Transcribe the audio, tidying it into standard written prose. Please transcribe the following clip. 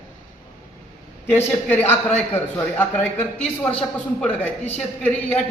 ते शेतकरी 11 acre, sorry, 11 acre 30 वर्षापासून पडक आहे. ती शेतकरी या.